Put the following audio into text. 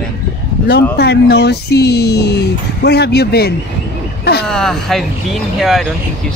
Long time no see. Where have you been? I've been here. I don't think you